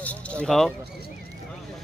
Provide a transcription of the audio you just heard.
दिखाओ।